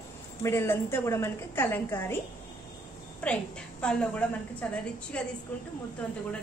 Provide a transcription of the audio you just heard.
Middle అంతా కూడా మనకి కలంకారీ ప్రింట్. పళ్ళు కూడా మనకి చాలా రిచ్గా తీసుకుంటూ మొత్తం అంతా కూడా.